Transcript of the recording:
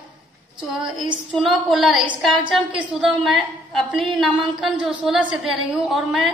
इस चुनाव को लड़े। इस कार्यक्रम की सुधा मैं अपनी नामांकन जो 16 से दे रही हूँ और मैं।